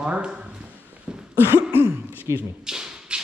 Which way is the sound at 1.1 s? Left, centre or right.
Right.